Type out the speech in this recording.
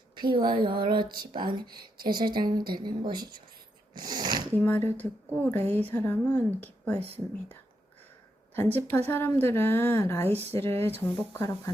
피와 여러 집안의 제사장이 되는 것이 좋소. 이 말을 듣고 레위 사람은 기뻐했습니다. 단지파 사람들은 라이스를 정복하러.